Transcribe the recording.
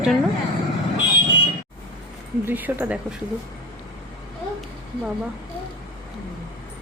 জন্য। দৃশ্যটা দেখো শুধু, বাবা।